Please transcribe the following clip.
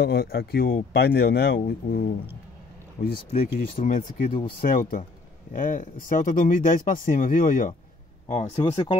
Aqui o painel, né? O display aqui de instrumentos aqui do Celta. É Celta 2010 para cima, viu aí, ó. Ó, se você colocar